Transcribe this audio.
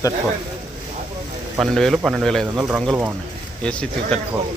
34, 12,000, 12,500. రంగులు బాగున్నాయి. AC 334.